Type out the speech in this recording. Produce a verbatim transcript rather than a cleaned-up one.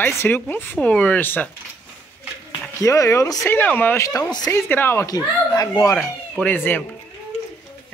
Faz frio com força. Aqui eu, eu não sei não, mas eu acho que tá uns seis graus aqui. Agora, por exemplo.